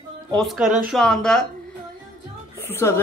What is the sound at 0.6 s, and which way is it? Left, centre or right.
Speech, right.